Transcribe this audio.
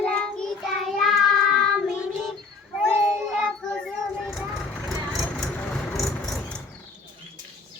పులకితయామిని.